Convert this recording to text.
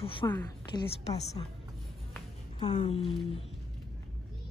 Ufa, ¿qué les pasa?